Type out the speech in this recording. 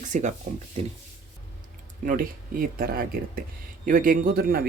ಮಿಕ್ಸಿಗೆ ಹಾಕ್ಕೊಂಡ್ಬಿಡ್ತೀನಿ. ನೋಡಿ, ಈ ಥರ ಆಗಿರುತ್ತೆ. ಇವಾಗ ಹೆಂಗೋದ್ರು ನಾವು.